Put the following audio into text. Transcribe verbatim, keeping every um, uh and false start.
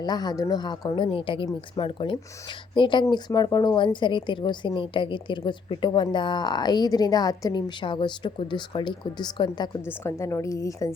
ಅದನ್ನು ಹಾಕ್ಕೊಂಡು ನೀಟಾಗಿ ಮಿಕ್ಸ್ ಮಾಡ್ಕೊಳ್ಳಿ. ನೀಟಾಗಿ ಮಿಕ್ಸ್ ಮಾಡಿಕೊಂಡು ಒಂದು ಸರಿ ತಿರುಗಿಸಿ, ನೀಟಾಗಿ ತಿರುಗಿಸ್ಬಿಟ್ಟು ಒಂದು ಐದರಿಂದ ಹತ್ತು ನಿಮಿಷ ಆಗೋಷ್ಟು ಕುದಿಸ್ಕೊಳ್ಳಿ. ಕುದಿಸ್ಕೊತ ಕುದಿಸ್ಕೊತ ನೋಡಿ ಈ.